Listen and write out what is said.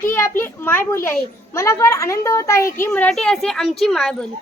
ही आपली मायबोली आहे. मला फार आनंद होत आहे की मराठी असे आमची मायबोली.